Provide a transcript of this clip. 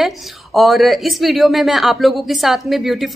और इस वीडियो में मैं आप लोगों के साथ में ब्यूटीफुल।